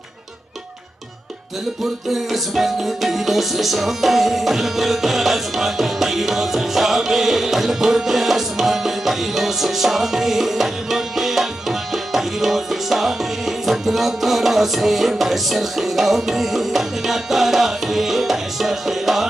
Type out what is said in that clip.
दिल बुर्दे आसमान दीरों से शामे, दिल बुर्दे आसमान दीरों से शामे, दिल बुर्दे आसमान दीरों से शामे, दिल बुर्दे आसमान दीरों से शामे। फितना तारा से महशर खिरा में, फितना तारा से महशर खिरा।